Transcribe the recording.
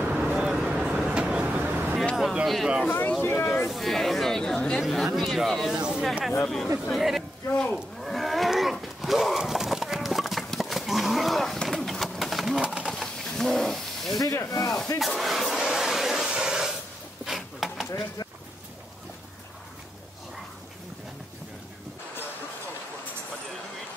Well done, João. Well done. Well done. Good job. Go! Peter!